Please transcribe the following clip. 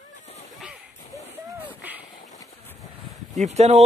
İpten.